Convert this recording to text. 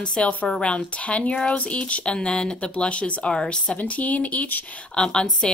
Sale for around 10 euros each, and then the blushes are 17 each on sale.